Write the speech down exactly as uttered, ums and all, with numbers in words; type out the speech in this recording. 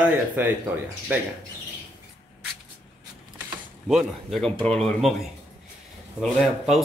Y hacer historia. Venga. Bueno, ya comprobado lo del móvil. Cuando lo dejas en pausa.